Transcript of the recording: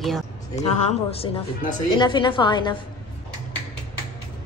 गया। हाँ हाँ, बहुत इनफ। इतना सही है? इनफ इनफ, हाँ इनफ।